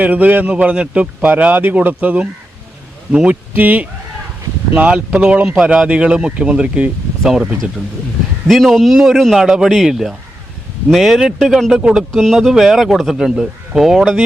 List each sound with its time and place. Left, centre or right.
0.0 s speech: right; by 7.4 s centre
8.4 s a man's voice: centre
11.8 s speech: centre
12.1 s a man's voice: centre